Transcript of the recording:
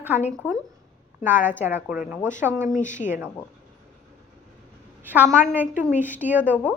খানিকক্ষণ নাড়াচাড়া করে নেবো, ওর সঙ্গে মিশিয়ে নেবো। সামান্য একটু মিষ্টিও দেবো।